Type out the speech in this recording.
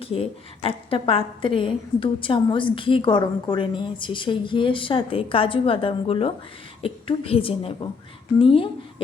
একটা পাত্রে 2 চামচ ঘি গরম করে নিয়েছি। সেই ঘিয়ের সাথে কাজু বাদামগুলো একটু ভেজে নেব। নিয়ে।